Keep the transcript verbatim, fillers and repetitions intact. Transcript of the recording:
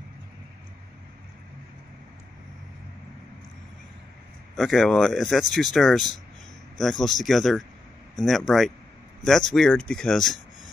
Okay, well, if that's two stars that close together and that bright, that's weird because